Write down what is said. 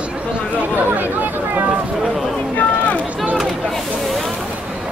이쪽으로 이동해주세요. 이쪽으로 이동해주세요.